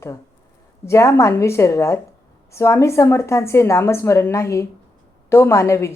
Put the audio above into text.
ज्या मानवी शरीरात स्वामी समर्थांचे नामस्मरण नाही तो मानवी.